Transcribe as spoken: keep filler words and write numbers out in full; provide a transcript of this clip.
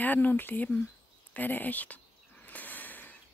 Werden und leben. Werde echt.